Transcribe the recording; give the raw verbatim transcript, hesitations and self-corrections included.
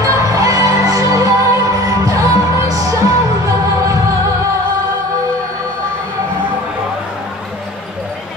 太阳出来，他们笑了。